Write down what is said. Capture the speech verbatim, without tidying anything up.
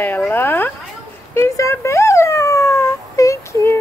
Ella. Isabella! Thank you.